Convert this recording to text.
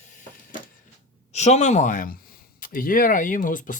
Що ми маємо? Єра, Інгус.